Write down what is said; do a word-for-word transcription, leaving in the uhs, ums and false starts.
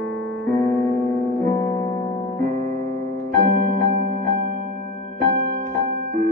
(no speech)